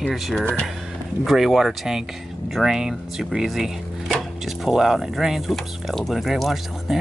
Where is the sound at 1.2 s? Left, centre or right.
Centre.